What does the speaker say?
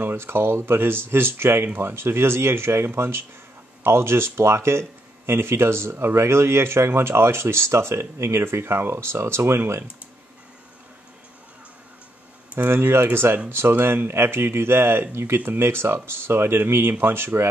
Know what it's called, but his Dragon Punch. So if he does EX Dragon Punch, I'll just block it, and if he does a regular EX Dragon Punch, I'll actually stuff it and get a free combo. So it's a win-win. And then you're, like I said, so then after you do that, you get the mix-ups. So I did a medium punch to grab.